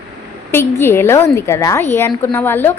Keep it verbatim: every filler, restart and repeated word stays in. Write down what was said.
Pig ఏలో ఉంది కదా, ఏ అనుకున్న వాళ్ళు.